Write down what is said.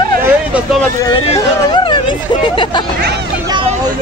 Llaveritos, toma tu llaverito.